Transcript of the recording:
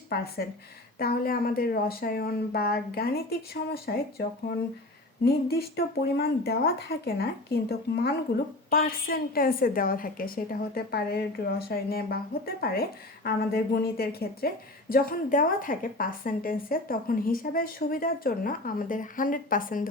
Percent. তাহলে আমাদের রসায়ন বা গাণিতিক সমস্যায় যখন নির্দিষ্ট পরিমাণ দেওয়া থাকে না, কিন্তু মানগুলো পার্সেন্টেজে দেওয়া থাকে, সেটা হতে পারে রসায়নে বা হতে পারে আমাদের গণিতের ক্ষেত্রে, যখন দেওয়া থাকে পার্সেন্টেজে, তখন হিসাবের সুবিধার জন্য আমাদের 100%।